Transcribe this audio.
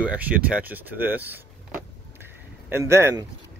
Actually attaches to this. And then